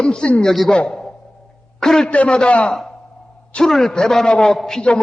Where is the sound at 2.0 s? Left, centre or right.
Left.